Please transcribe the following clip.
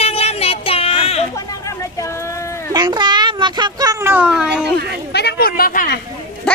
นางรำนะจ้า นางรำมาเข้ากล้องหน่อย ไปทางบุญบ่ค่ะ